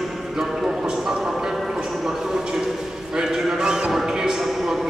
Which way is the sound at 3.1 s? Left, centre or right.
Centre.